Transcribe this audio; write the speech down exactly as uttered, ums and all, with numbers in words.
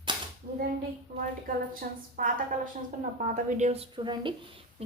ఇదండి వాటి కలెక్షన్స్. పాత కలెక్షన్స్ నా పాత వీడియోస్ చూడండి.